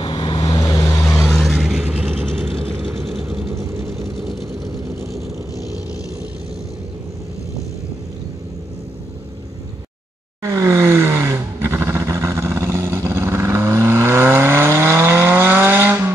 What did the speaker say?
(no speech)